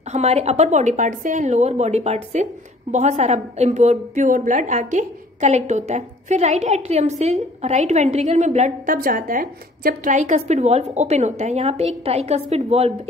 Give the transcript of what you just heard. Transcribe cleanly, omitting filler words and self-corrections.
हमारे upper body part से and lower body part से बहुत सारा प्योर ब्लड आके कलेक्ट होता है। फिर राइट एट्रियम से राइट वेंट्रिकल में ब्लड तब जाता है जब tricuspid valve open होता है। यहाँ पे एक ट्राइकस्पिड वॉल्व,